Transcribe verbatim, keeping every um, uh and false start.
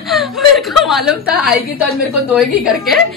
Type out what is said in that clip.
मेरे को मालूम था आएगी तो आज मेरे को धोएगी करके।